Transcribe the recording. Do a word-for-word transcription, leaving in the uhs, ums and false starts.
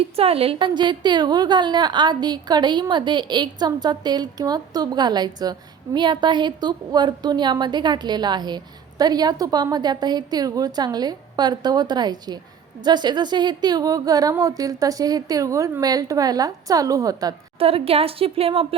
चालेल. म्हणजे तिळगुळ घालण्याआधी कढईमध्ये एक चमचा तेल किंवा तूप घालायचं. मी आता हे तूप वरतून यामध्ये घातलेलं आहे. तर या तुपामध्ये आता हे तिळगुळ चांगले परतवत राहायचे. जसे जसे हे तिळगुळ गरम होतील तसे हे तिळगुळ मेल्ट व्हायला चालू होतात. तर गॅसची फ्लेम आपल्या.